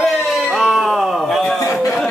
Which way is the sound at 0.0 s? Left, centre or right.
Centre.